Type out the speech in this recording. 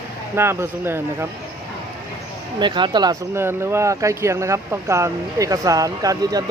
หน้าอำเภอสูงเนินนะครับ แม่ค้าตลาดสูงเนินหรือว่าใกล้เคียงนะครับ ต้องการเอกสารการยืนยัน